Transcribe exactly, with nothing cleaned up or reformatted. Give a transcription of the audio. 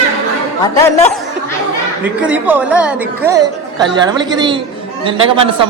അല്ല അല്ല, നിക്ക്, നീ പോവല്ലേ, നിക്ക്, കല്യാണം വിളിക്ക് നീ. നിന്റെ മനസ്സ.